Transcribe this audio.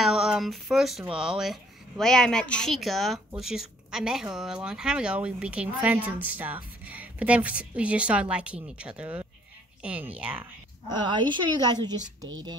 Well, first of all, the way I met Chica was just, I met her a long time ago. We became friends and stuff. But then we just started liking each other. And yeah. Are you sure you guys were just dating?